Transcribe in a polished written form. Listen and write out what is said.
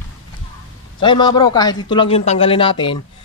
So ayun mga bro, kahit ito lang yung tanggalin natin.